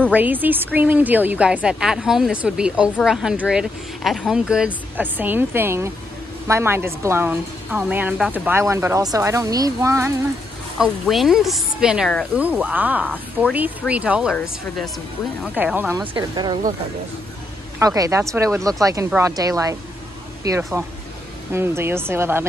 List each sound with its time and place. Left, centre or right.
0.1 s a woman's voice: centre
15.4 s a woman's voice: centre
17.7 s a woman's voice: centre